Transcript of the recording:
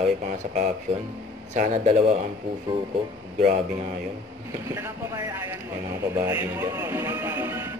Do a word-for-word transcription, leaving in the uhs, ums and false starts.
Sabi pa nga sa caption, sana dalawa ang puso ko. Grabe nga yun. Saka po kay Ayan May mga pabati na dyan.